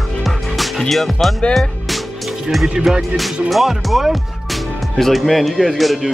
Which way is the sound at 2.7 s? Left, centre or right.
Centre.